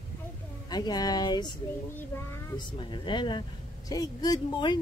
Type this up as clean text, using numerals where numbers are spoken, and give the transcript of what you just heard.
Hi guys. Hi guys. This is Myrella. Say good morning.